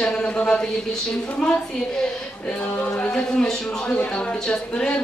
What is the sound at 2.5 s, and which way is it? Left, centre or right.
A man's voice, left.